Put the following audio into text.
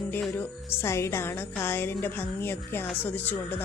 ഒരു സൈഡാണ്. കായലിന്റെ ഭംഗിയൊക്കെ ആസ്വദിച്ചുകൊണ്ട്.